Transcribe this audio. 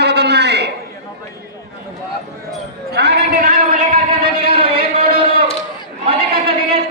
కొనసాగుతున్నాయి. నాగంటి నాగమల్లికార్జున రెడ్డి గారు, ఏకోడూరు, మల్లికార్జున దినేష్.